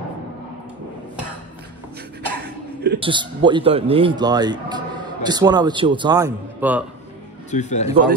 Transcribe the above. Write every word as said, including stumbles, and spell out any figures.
Just what you don't need, like, just want to have a chill time, but to be fair, you got this.